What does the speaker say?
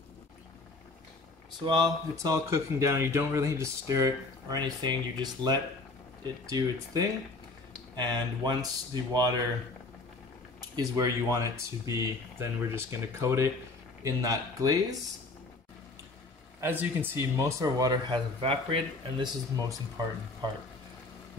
So while it's all cooking down, you don't really need to stir it or anything. You just let it do its thing. And once the water is where you want it to be, then we're just going to coat it in that glaze. As you can see, most of our water has evaporated, and this is the most important part.